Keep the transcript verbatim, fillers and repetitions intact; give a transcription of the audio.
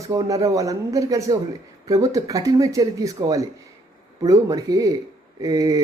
ఉన్నారో వాళ్ళందరూ కలిసి ఒక ప్రభుత్వం కఠినమైన చర్య తీసుకోవాలి. ఇప్పుడు మనకి.